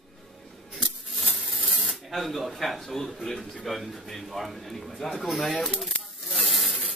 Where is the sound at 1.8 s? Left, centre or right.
Centre.